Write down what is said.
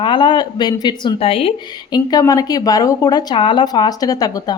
చాలా బెనిఫిట్స్ ఉంటాయి. ఇంకా మనకి బరువు కూడా చాలా ఫాస్ట్గా తగ్గుతాం.